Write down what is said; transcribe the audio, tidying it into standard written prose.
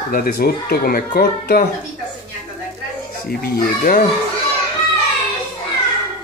Guardate sotto com'è cotta. Si piega.